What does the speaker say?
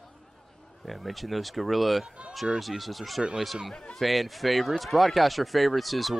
Yeah, I mentioned those Gorilla jerseys. Those are certainly some fan favorites, broadcaster favorites as